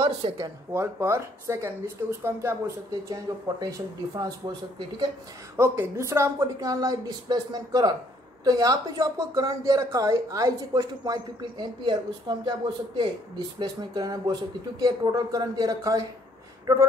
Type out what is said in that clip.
Per second, volt per second, जिसके उसको हम क्या बोल सकते हैं, change of potential difference बोल सकते हैं, ठीक है। ओके, दूसरा हमको निकालना है डिस्प्लेसमेंट करंट। तो यहाँ पे जो आपको करंट दे रखा है I is equal to 0.15 ampere, उसको हम क्या बोल सकते हैं, डिस्प्लेसमेंट करंट बोल सकते हैं, क्योंकि टोटल करंट दे रखा है। टोटल।